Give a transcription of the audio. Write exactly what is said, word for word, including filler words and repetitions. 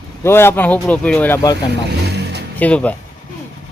જો આપણ હોપડું પીડ્યું ઓલા બળતણમાં, સીધુભાઈ.